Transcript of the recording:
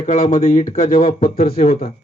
काळामध्ये ईट का जवाब पत्थर से होता.